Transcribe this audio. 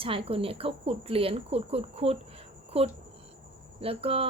ชายคนนี้เขาขุดเหรียญขุดขุดขุดขุด แล้วก็